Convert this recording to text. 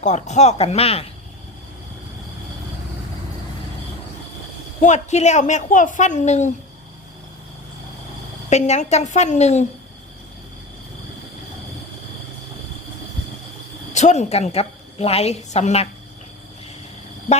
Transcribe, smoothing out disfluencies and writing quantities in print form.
กอดข้อกันมา งวดที่แล้วแม่ครัวฟันหนึ่ง เป็นหยังจังฟันหนึ่ง ชนกันกับหลายสำนัก